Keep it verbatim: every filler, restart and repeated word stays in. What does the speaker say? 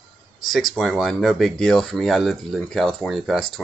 six point one, no big deal for me. I lived in California the past twenty.